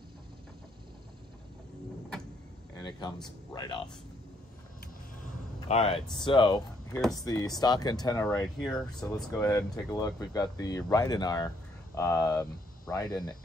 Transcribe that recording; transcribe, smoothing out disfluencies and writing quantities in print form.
And it comes right off. All right, so here's the stock antenna right here. So let's go ahead and take a look. We've got the Ridene